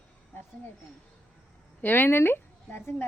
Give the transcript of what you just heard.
Nursing అయిపోయింది. ఏమైందండి? Nursing.